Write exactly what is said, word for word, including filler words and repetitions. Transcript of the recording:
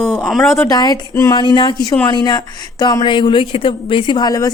তো আমরা অত ডায়েট মানি না, কিছু মানি না, তো আমরা এগুলোই খেতে বেশি ভালোবাসি।